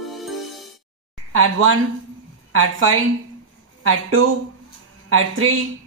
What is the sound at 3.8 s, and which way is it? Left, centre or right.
A woman's voice, right.